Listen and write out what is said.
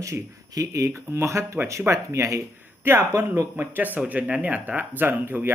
ही एक महत्त्वाची बातमी आहे, ते आपण लोकमतच्या सौजन्याने आता जाणून घेऊया.